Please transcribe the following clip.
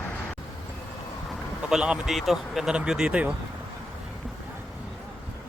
Baba lang kami dito. Ganda ng view dito eh, oh.